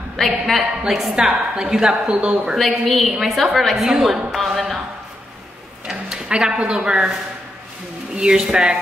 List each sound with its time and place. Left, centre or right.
0.2 s a woman's voice: centre
1.1 s a woman's voice: centre
2.5 s a woman's voice: centre
5.9 s speech: centre
8.2 s a woman's voice: centre